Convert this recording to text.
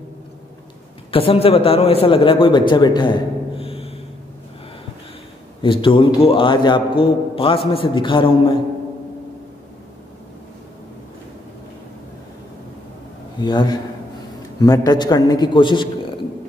कसम से बता रहा हूँ, ऐसा लग रहा है कोई बच्चा बैठा है। इस ढोल को आज आपको पास में से दिखा रहा हूं मैं। यार मैं टच करने की कोशिश।